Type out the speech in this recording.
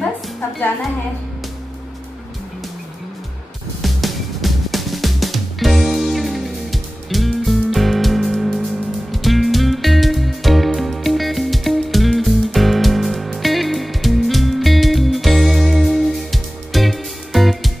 बस अब जाना है।